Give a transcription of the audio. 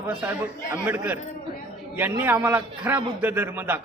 बाबासाहेब आंबेडकर यांनी आम्हाला खरा बुद्ध धर्म दाखवला.